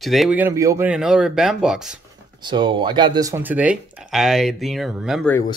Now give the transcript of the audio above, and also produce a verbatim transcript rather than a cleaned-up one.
Today we're gonna be opening another BAM box. So I got this one today. I didn't even remember it was.